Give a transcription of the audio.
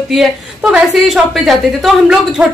होती है, तो वैसे ही शॉप पे जाते थे। तो हम लोग छोटे।